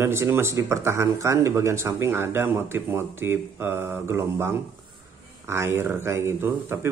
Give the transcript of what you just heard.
Dan di sini masih dipertahankan, di bagian samping ada motif-motif gelombang air kayak gitu. Tapi